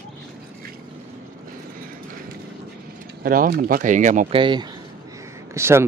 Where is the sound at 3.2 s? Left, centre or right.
Right; by 5.8 s centre.